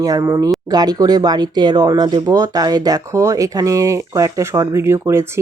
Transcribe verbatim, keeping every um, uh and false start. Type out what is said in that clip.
আর মনি গাড়ি করে বাড়িতে রওনা দেব। তাই দেখো, এখানে কয়েকটা শর্ট ভিডিও করেছি।